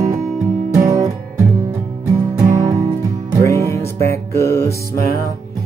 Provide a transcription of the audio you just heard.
Brings back a smile.